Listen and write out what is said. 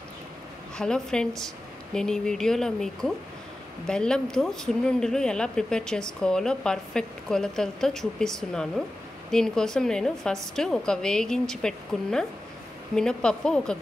Hello friends, నేను ఈ వీడియోలో మీకు బెల్లంతో సున్నుండలు ఎలా ప్రిపేర్ చేసుకోవాలో పర్ఫెక్ట్ కొలతలతో చూపిస్తున్నాను. దీనికోసం నేను ఫస్ట్ ఒక వేగించి పెట్టుకున్న మినప్పప్పు ఒక